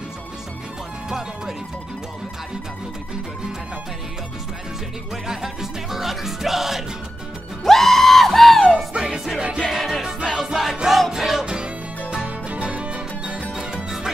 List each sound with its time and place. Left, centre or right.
5.1 s music: centre
7.6 s music: centre
8.9 s music: centre
9.7 s music: centre
11.4 s music: right
13.8 s music: centre